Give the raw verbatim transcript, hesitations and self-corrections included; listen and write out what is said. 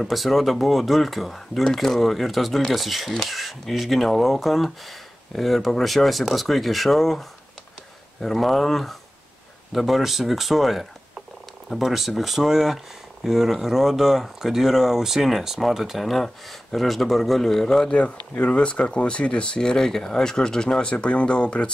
Pasirodo, buvo dulkių, dulkių ir tas dulkes iš, iš, išginiau laukan ir paprasčiausiai paskui kišau ir man dabar užsifiksuoja. Dabar užsifiksuoja ir rodo, kad yra ausinės, matote, ne? Ir aš dabar galiu ir radiją, ir viską klausytis, jei reikia. Aišku, aš dažniausiai pajungdavau prie.